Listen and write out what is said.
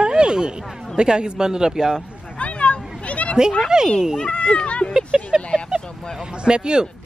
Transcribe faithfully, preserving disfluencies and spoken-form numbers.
Hi. Look how he's bundled up, y'all. Say hi. Nephew.